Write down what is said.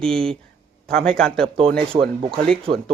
ดีทำให้การเติบโตในส่วนบุคลิกส่วนตัว